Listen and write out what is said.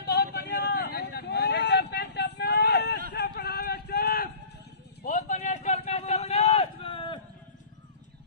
बहुत बढ़िया। स्टेप में, स्टेप में। बहुत बढ़िया, स्टेप में, स्टेप में।